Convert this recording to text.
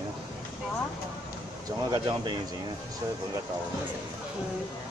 啊？将我个装变钱，所以分个到。嗯。